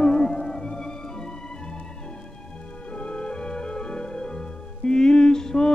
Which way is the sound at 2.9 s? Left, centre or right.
Left.